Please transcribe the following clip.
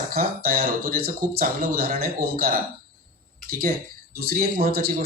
तयार होतो, ज्याचं खूप चांगलं उदाहरण आहे ओमकारा. ठीक आहे. दुसरी एक महत्त्वाची गोष्ट.